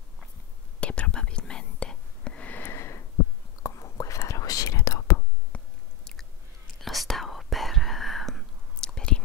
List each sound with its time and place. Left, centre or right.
0.7 s whispering: centre; by 3.0 s left
3.6 s whispering: left
5.5 s chewing: centre
6.8 s whispering: centre